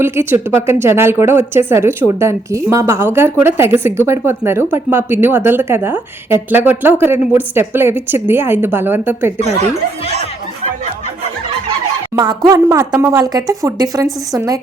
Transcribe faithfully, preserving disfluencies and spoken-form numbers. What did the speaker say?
కి చుట్టుపక్కల జనాలు కూడా వచ్చేసారు చూడ్డానికి. మా బావగారు కూడా తెగ సిగ్గుపడిపోతున్నారు. బట్ మా పిన్ని వదలదు కదా, ఎట్లాగొట్లా ఒక రెండు మూడు స్టెప్పులు వేపించింది ఆయన్ని బలవంతం పెట్టి మరి. మాకు అండ్ మా అత్తమ్మ వాళ్ళకైతే ఫుడ్ డిఫరెన్సెస్ ఉన్నాయి.